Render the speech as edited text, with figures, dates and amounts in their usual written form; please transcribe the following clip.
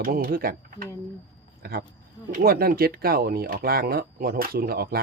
บ่ฮู้คือกัน แม่น นะครับ งวดนั้น 79 นี่ออกล่างเนาะ งวด 60 ก็ออกล่าง